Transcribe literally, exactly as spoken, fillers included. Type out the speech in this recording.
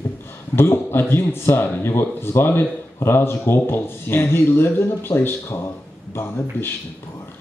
Был один царь, его звали Радж Гопал Сингх. And he lived in a place called Bana Bishnupur.